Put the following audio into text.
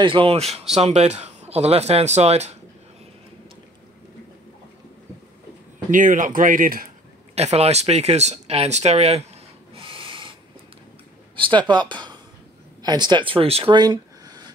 Lounge sunbed on the left hand side. New and upgraded FLI speakers and stereo. Step up and step through screen.